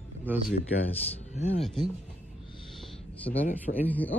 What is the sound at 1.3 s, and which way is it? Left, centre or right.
Speech, left.